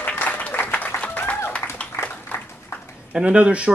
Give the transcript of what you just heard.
And another short.